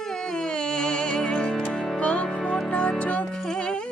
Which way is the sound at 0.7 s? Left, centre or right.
Centre.